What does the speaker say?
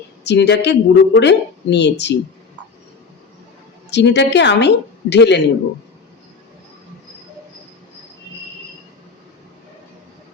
চিনিটাকে গুঁড়ো করে নিয়েছি। চিনিটাকে আমি ঢেলে নেব।